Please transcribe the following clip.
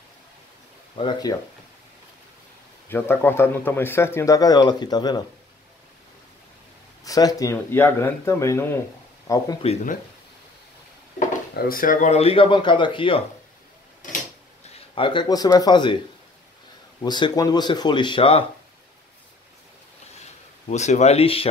Olha aqui, ó. Já tá cortado no tamanho certinho da gaiola aqui, tá vendo? Certinho. E a grande também, ao comprido, né? Aí você agora liga a bancada aqui, ó. Aí o que é que você vai fazer? Quando você for lixar, você vai lixar.